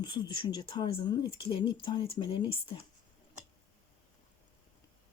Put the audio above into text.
Olumsuz düşünce tarzının etkilerini iptal etmelerini iste.